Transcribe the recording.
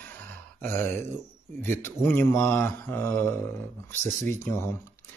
Від Уніма всесвітнього.